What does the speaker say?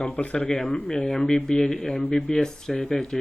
కంపల్సరీగా ఎంబీబీఎస్ అయితే.